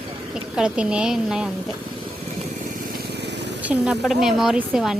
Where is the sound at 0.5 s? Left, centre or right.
Centre.